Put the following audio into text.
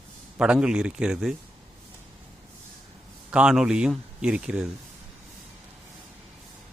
படங்கள் இருக்கிறது, காணொளியும் இருக்கிறது.